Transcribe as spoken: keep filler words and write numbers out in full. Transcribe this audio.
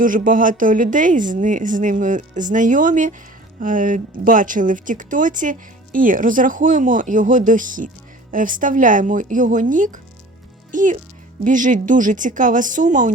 Дуже багато людей з, ни- з ним знайомі, е, бачили в Тіктоці, і розрахуємо його дохід. Е, Вставляємо його нік, і біжить дуже цікава сума. У